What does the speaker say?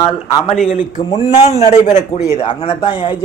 அமளிகளுக்கு முன்னால் நடைபெறக்கூடியது. அங்கே தான்.